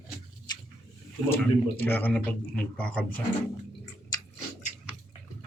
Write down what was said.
Tumablim ba? Kaya ka na pag nagpakabsa.